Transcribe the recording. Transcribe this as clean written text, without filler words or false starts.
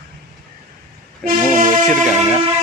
என்னமோ ஒன்று வச்சுருக்காங்க.